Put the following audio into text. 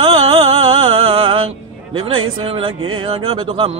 לבני ישראל ולגר הגר בתוכם.